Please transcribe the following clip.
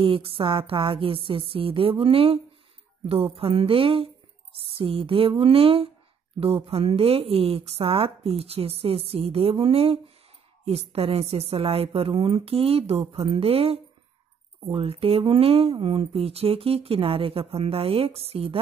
एक साथ आगे से सीधे बुने, दो फंदे सीधे बुने, दो फंदे एक साथ पीछे से सीधे बुने। इस तरह से सिलाई पर ऊन की, दो फंदे उल्टे बुने, ऊन पीछे की, किनारे का फंदा एक सीधा।